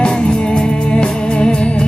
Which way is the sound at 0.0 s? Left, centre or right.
Left.